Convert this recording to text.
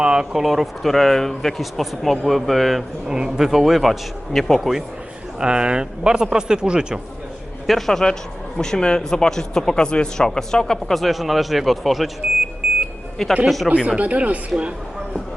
Kolorów, które w jakiś sposób mogłyby wywoływać niepokój. Bardzo prosty w użyciu. Pierwsza rzecz, musimy zobaczyć, co pokazuje strzałka. Strzałka pokazuje, że należy jego otworzyć. I tak też robimy. Tryb Osoba dorosła.